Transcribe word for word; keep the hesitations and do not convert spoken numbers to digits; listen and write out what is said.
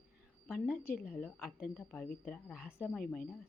పన్నా జిల్లాలో అత్యంత పవిత్ర రహస్యమయమైన.